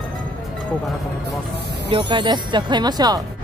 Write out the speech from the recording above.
こうかなと思ってます。了解です。じゃあ買いましょう。